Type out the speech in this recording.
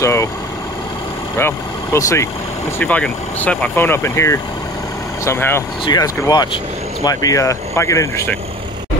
We'll see. Let's see if I can set my phone up in here somehow so you guys can watch. This might get interesting.